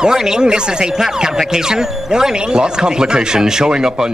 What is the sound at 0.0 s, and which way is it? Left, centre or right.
Speech, centre.